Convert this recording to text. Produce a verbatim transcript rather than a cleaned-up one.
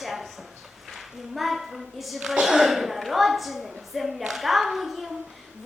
І мертвим, і живим, і народженим землякам моїм.